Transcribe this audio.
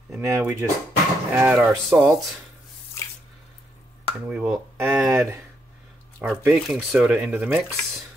And now we just add our salt, and we will add our baking soda into the mix.